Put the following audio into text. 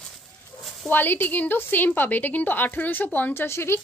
Quality কিন্তু same পাবে। এটা কিন্তু 1850-এরই।